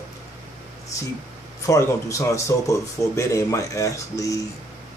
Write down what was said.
She probably gonna do something so forbidden. It might actually.